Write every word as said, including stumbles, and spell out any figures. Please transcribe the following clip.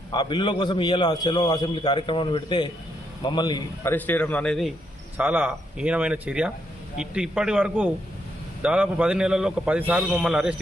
ఆ బిల్లుల కోసం ఇవాళ చలో అసెంబ్లీ కార్యక్రమాన్ని పెడితే మమ్మల్ని అరెస్ట్ చేయడం అనేది చాలా హీనమైన చర్య. ఇటు ఇప్పటి వరకు దాదాపు పది నెలల్లో ఒక పది సార్లు మమ్మల్ని అరెస్ట్.